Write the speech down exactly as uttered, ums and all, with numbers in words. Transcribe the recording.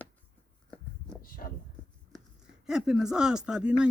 İnşallah. Hepimiz ağız tadıyla.